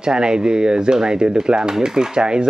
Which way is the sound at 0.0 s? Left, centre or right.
Centre.